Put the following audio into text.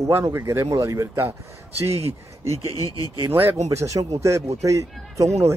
Cubanos que queremos la libertad. Sí, y que no haya conversación con ustedes, porque ustedes son unos.